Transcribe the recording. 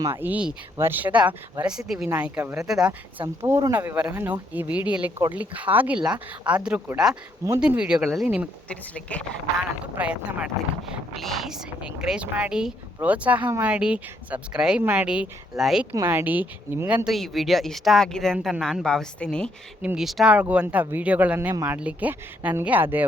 ಈ ವರ್ಷದ ವರಸಿದ್ಧಿ ವಿನಾಯಕ ವ್ರತದ ಸಂಪೂರ್ಣ ವಿವರವನ್ನು ಈ ವಿಡಿಯೋಲಿ ಕೊಡಲಿಕ್ಕೆ ಆಗಿಲ್ಲ, ಆದರೂ ಕೂಡ ಮುಂದಿನ ವಿಡಿಯೋಗಳಲ್ಲಿ ನಿಮಗೆ ತಿಳಿಸ್ಲಿಕ್ಕೆ ನಾನಂತೂ ಪ್ರಯತ್ನ ಮಾಡ್ತೀನಿ. ಪ್ಲೀಸ್ ಎಂಕರೇಜ್ ಮಾಡಿ, ಪ್ರೋತ್ಸಾಹ ಮಾಡಿ, ಸಬ್ಸ್ಕ್ರೈಬ್ ಮಾಡಿ, ಲೈಕ್ ಮಾಡಿ. ನಿಮಗಂತೂ ಈ ವಿಡಿಯೋ ಇಷ್ಟ ಆಗಿದೆ ಅಂತ ನಾನು ಭಾವಿಸ್ತೀನಿ. ನಿಮ್ಗೆ ಇಷ್ಟ ಆಗುವಂಥ ವಿಡಿಯೋಗಳನ್ನೇ ಮಾಡಲಿಕ್ಕೆ ನನಗೆ ಅದೇ.